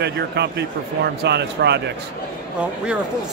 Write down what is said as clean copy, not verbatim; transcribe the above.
Your company performs on its projects. Well, we are a full